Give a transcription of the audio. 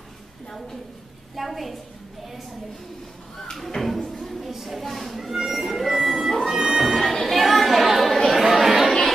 La U. ¿La U qué es?